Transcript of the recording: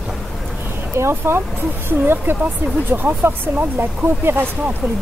Et enfin, pour finir, que pensez-vous du renforcement de la coopération entre les